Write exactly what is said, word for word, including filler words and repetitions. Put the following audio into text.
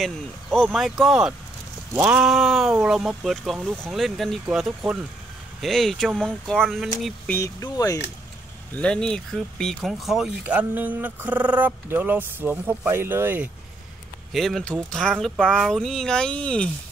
Oh my god ว้าว เรามาเปิดกล่องดูของเล่นกันดีกว่าทุกคน เฮ้ย เจ้ามังกรมันมีปีกด้วย และนี่คือปีกของเขาอีกอันนึงนะครับ เดี๋ยวเราสวมเข้าไปเลย เฮ้ย มันถูกทางหรือเปล่า นี่ไง